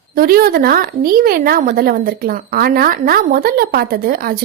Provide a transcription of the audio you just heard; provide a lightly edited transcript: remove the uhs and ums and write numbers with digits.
துரியோதனா, நீ வேணா முதல்ல வந்திருக்கலாம், ஆனா நான் முதல்ல பார்த்தது.